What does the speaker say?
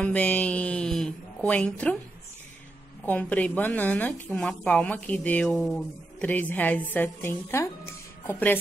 Também coentro. Comprei banana, que uma palma que deu R$ 3,70. Comprei.